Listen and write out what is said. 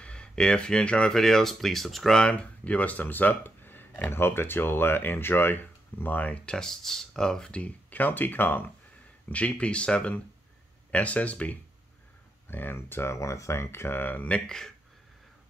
If you enjoy my videos, please subscribe, give us thumbs up, and hope that you'll enjoy my tests of the CountyComm GP7 SSB. And I want to thank Nick